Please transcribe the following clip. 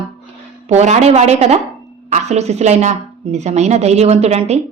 పోరాడేవాడే కదా అసలు సిసులైన నిజమైన ధైర్యవంతుడంటే.